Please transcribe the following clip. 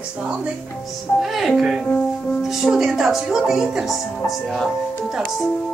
Valdi? Sveiki! Tu šodien tāds ļoti interesants. Jā. Tu tāds.